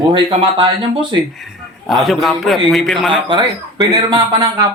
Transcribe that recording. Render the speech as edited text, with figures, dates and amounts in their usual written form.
Buhay kamatayan yan, boss eh. Ah, yung kapre, pumipirma na. Kapre. Pinirma pa ng kapre.